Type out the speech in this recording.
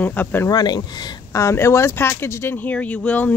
Up and running. It was packaged in here. You will